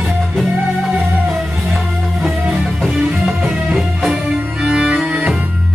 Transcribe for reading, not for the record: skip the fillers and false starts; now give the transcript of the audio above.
(no speech)